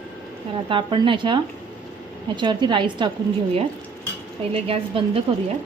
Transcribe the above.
तर आता आपण ना ह्याच्यावरती राईस टाकून घेऊयात. पहिले गॅस बंद करूयात.